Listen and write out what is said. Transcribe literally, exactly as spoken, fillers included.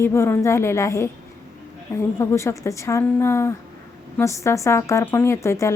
भरून झालेलं आहे आणि बघू शकता छान मस्त असा आकार पण येतोय त्याला.